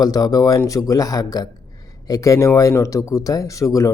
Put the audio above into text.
বলতে হবে ওয়াইন সুগুল হাগ্গাক। এখানে ওয়াইন অর্থ কোথায়, সুগুল।